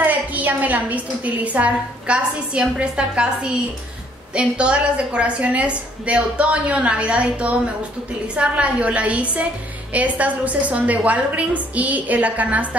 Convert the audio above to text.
De aquí ya me la han visto utilizar casi siempre, está casi en todas las decoraciones de otoño, Navidad y todo, me gusta utilizarla. Yo la hice. Estas luces son de Walgreens y la canasta